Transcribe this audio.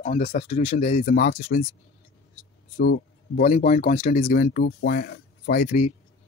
On the substitution there is a marks, students. So boiling point constant is given 2.53.